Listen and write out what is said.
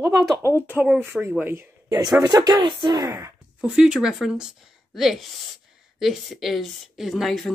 What about the Old Toro Freeway? Yes, Professor Sir! For future reference, this is Nathan.